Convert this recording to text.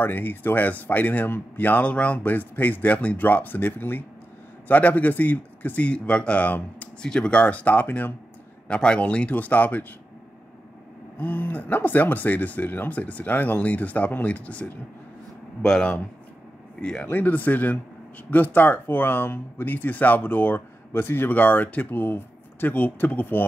And he still has fighting him beyond those rounds, but his pace definitely dropped significantly. So I definitely could see CJ Vergara stopping him. And I'm probably gonna lean to a stoppage. I'm gonna say decision. I'm gonna say decision. I ain't gonna lean to stop. I'm gonna lean to decision. But yeah, lean to decision. Good start for Vinicius Salvador, but CJ Vergara typical form.